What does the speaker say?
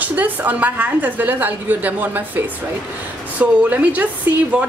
This on my hands as well as I'll give you a demo on my face, right? So let me just see what